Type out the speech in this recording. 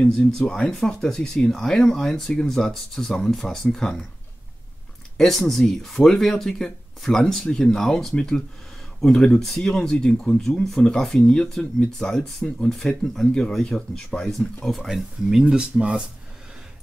Sind so einfach, dass ich sie in einem einzigen Satz zusammenfassen kann. Essen Sie vollwertige, pflanzliche Nahrungsmittel und reduzieren Sie den Konsum von raffinierten, mit Salzen und Fetten angereicherten Speisen auf ein Mindestmaß.